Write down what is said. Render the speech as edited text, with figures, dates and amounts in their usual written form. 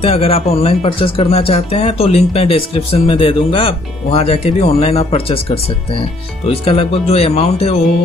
अगर आप online purchase करना चाहते हैं तो लिंक मैं डिस्क्रिप्शन में दे दूंगा, वहां जाके भी ऑनलाइन आप परचेस कर सकते हैं। तो इसका लगभग जो अमाउंट है वो